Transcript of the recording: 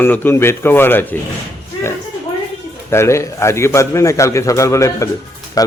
নতুন bed cover আছে, তাহলে আজকে পাতবে না কালকে সকালবেলায় পাতবে? কাল।